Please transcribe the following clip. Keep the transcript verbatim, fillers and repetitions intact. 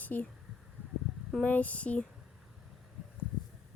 Месі.